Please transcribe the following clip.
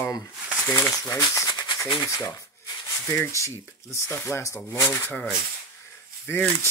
Spanish rice, same stuff. It's very cheap. This stuff lasts a long time. Very cheap.